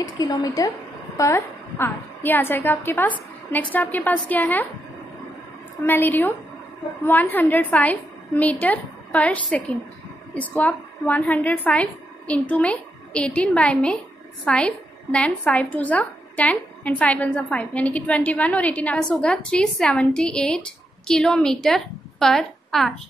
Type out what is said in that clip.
Kilometre per hour ये आ जाएगा आपके पास। नेक्स्ट आपके पास क्या है, मैं ले रही हूँ 105 मीटर पर सेकेंड। इसको आप 105 इंटू में 18 बाय में 5, then 5 2 ज़ा 10 एंड 5 1 ज़ा 5, यानी कि 21 और 18 पास होगा 378 kilometre per hour.